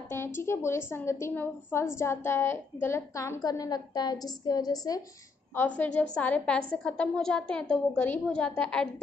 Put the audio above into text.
हैं, ठीक है, बुरी संगति में वो फंस जाता है, गलत काम करने लगता है, जिसकी वजह से, और फिर जब सारे पैसे ख़त्म हो जाते हैं तो वो गरीब हो जाता है। एट।